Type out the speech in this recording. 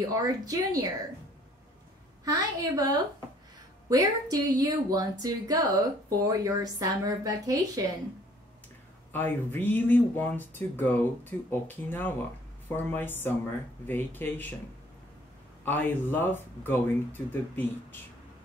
Or junior. Hi, Ivo. Where do you want to go for your summer vacation? I really want to go to Okinawa for my summer vacation. I love going to the beach.